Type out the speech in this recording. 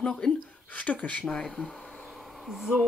Noch in Stücke schneiden. So.